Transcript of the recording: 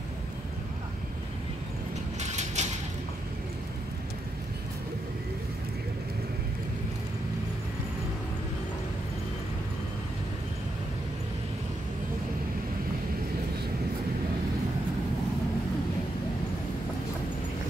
(no speech)